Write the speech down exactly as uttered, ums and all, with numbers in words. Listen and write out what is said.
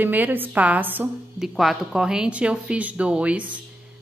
Primeiro espaço de quatro correntes, eu fiz dois.